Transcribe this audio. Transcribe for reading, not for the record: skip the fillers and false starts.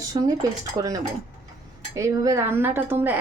সঙ্গে পেস্ট করে নেব। এইভাবে রান্নাটা তোমরা।